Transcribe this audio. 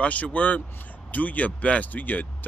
Your word, do your best, do your